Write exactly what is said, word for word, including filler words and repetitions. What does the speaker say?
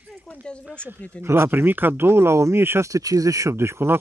Nu contează, vreau și o prietenă. L-a primit cadou la o mie șase sute cincizeci și opt, deci.